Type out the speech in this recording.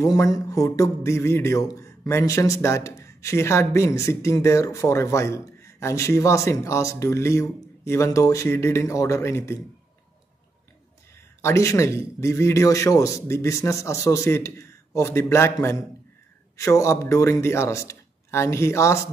Woman who took the video mentions that she had been sitting there for a while and she wasn't asked to leave even though she didn't order anything. Additionally, the video shows the business associate of the black man show up during the arrest, and he asked